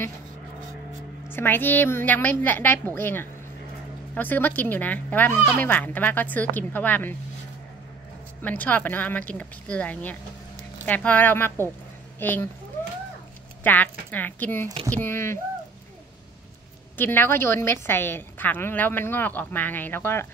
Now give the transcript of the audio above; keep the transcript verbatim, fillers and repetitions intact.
สมัยที่ยังไม่ได้ปลูกเองอะ่ะ เราซื้อมากินอยู่นะ แต่ว่ามันก็ไม่หวาน แต่ว่าก็ซื้อกินเพราะว่ามัน มันชอบอะเนาะเอามากินกับพริกเกลืออย่างเงี้ย แต่พอเรามาปลูกเอง จากอ่ากินกิน กินแล้วก็โยนเม็ดใส่ถังแล้วมันงอกออกมาไง แล้วก็